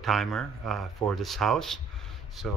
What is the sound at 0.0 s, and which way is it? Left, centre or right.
Speech, centre.